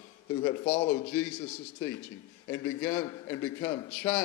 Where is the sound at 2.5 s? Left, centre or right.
Centre.